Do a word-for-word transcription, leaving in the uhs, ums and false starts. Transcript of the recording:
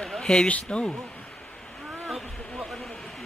Heavy snow.